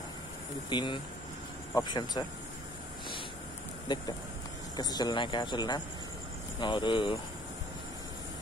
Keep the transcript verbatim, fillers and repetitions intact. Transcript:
ये तीन ऑप्शंस है, देखते हैं कैसे चलना है, क्या चलना है। और।